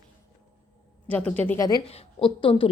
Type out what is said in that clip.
জাতক জাতিকাদের অত্যন্ত।